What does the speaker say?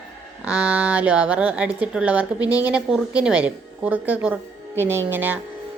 Lower അടിച്ചിട്ടുള്ളവർക്ക് പിന്നെ ഇങ്ങനെ കുറുക്കിന് വരും. കുറുക്കിന് ഇങ്ങനെ.